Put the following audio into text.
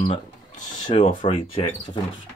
Two or three jacks, I think it's